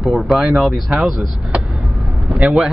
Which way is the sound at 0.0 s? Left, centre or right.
Centre.